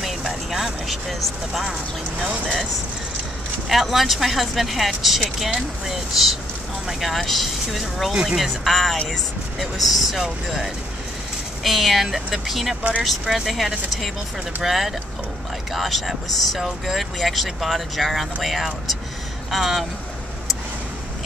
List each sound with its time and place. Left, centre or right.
0.0 s speech: centre
3.6 s speech: centre
8.1 s speech: centre
8.4 s speech: centre